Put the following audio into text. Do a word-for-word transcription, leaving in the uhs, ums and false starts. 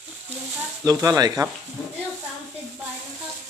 ครับ ลูกเท่าไหร่ครับ ลูกสามสิบบาทนะครับ